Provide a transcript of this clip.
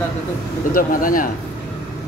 Tutup matanya.